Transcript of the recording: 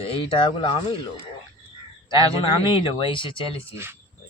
এই টাকাগুলো আমি নেবো। টাকাগুলো আমিই নেবো, এই সে চেলেছি।